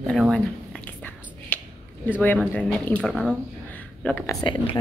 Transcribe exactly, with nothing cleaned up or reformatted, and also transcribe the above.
Pero bueno, aquí estamos. Les voy a mantener informado lo que pase.